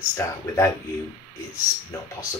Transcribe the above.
Start without you, it's not possible.